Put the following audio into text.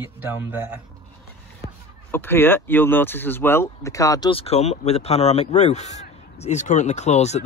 Down there. Up here, you'll notice as well, the car does come with a panoramic roof. It is currently closed at